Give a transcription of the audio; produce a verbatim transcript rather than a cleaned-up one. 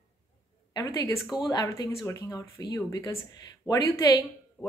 Everything is cool, everything is working out for you, because what do you think?